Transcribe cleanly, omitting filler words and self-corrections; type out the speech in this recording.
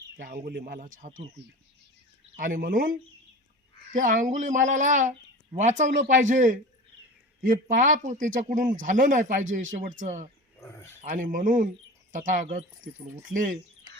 त्या अंगुलीमालाच्या हातून होईल. आणि म्हणून त्या अंगुलीमालाला वाचवलं पाहिजे, हे पाप त्याच्याकडून झालं नाही पाहिजे शेवटचं. आणि म्हणून तथागत तिथून उठले.